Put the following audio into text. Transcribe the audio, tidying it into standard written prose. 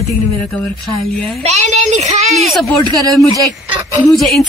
ने मेरा कवर खा लिया है। मैंने लिखा है। प्लीज सपोर्ट करो मुझे।